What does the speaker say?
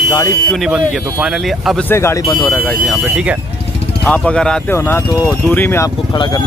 गाड़ी क्यों नहीं बंद किया, तो फाइनली अब से गाड़ी बंद हो रहा है गाइस यहाँ पे, ठीक है। आप अगर आते हो ना तो दूरी में आपको खड़ा करना।